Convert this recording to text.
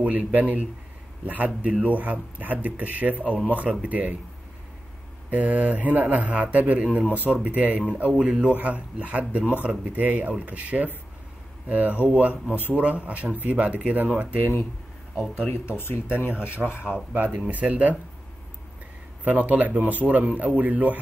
ال panel لحد اللوحة لحد الكشاف أو المخرج بتاعي. هنا أنا هعتبر ان المسار بتاعي من أول اللوحة لحد المخرج بتاعي أو الكشاف هو ماسورة، عشان في بعد كده نوع تاني أو طريقة توصيل تانية هشرحها بعد المثال ده. فأنا طالع بماسورة من أول اللوحة.